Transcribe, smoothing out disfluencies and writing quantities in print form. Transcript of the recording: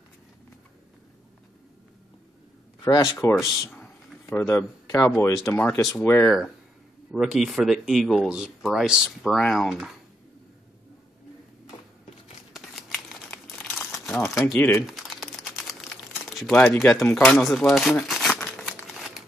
Crash course for the Cowboys, DeMarcus Ware. Rookie for the Eagles, Bryce Brown. Oh, thank you, dude. You glad you got them Cardinals at the last minute?